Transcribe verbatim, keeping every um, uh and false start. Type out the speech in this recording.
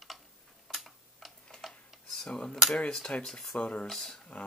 So of the various types of floaters,